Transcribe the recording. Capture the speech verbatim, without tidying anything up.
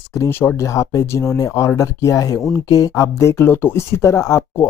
Screenshot जहाँ पे जिन्होंने ऑर्डर किया है उनके आप देख लो। तो इसी तरह आपको।